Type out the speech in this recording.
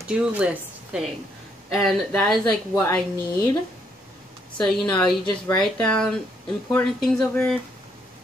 Do list thing. And that is like what I need. So, you know, you just write down important things over.